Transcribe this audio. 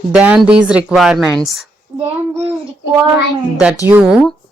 Than these requirements. Than these requirements. That you.